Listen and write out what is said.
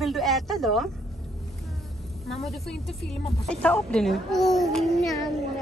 Vill du äta då? Mamma, du får inte filma på. Ta upp det nu.